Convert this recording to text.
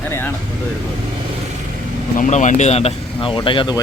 അങ്ങനെയാണ് കൊണ്ടുവരുന്നത്. നമ്മുടെ വണ്ടി താണ്ടെ ആ ഓട്ടോക്കകത്ത് പോയി.